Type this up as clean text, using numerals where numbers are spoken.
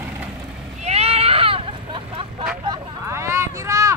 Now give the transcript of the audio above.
Ayo, Tira.